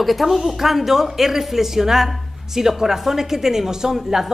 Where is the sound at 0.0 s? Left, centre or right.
Centre.